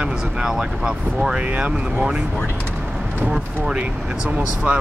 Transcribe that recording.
Is it now? Like about 4 a.m. in the morning? 4:40. 4:40. It's almost 5